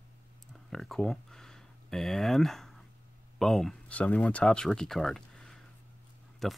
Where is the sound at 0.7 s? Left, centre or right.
Centre.